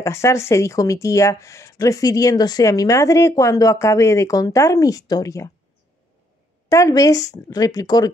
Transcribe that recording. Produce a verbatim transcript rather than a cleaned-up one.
Casarse, dijo mi tía, refiriéndose a mi madre cuando acabé de contar mi historia. Tal vez, replicó.